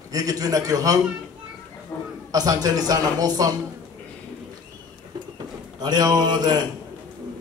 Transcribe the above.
Gĩkĩ twĩ nakĩo hau. Asanteni sana Mofam, arĩa othe.